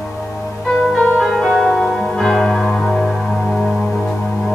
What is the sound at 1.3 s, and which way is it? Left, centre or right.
Music, centre.